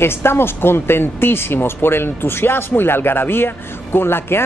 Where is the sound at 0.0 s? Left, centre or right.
Left.